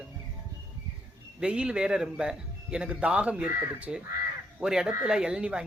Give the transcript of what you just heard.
வெயில் வேற ரொம்ப, எனக்கு தாகம் ஏற்பட்டுச்சு. ஒரு இடத்துல இளநீ வாங்கி.